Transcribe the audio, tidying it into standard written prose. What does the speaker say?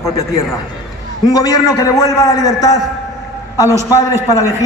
Propia tierra. Un gobierno que devuelva la libertad a los padres para elegir.